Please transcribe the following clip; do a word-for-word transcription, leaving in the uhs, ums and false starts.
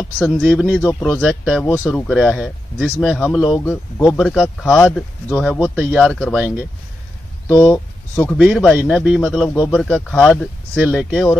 संजीवनी जो प्रोजेक्ट है वो शुरू कराया है, जिसमें हम लोग गोबर का खाद जो है वो तैयार करवाएंगे। तो सुखबीर भाई ने भी मतलब गोबर का खाद से लेके और।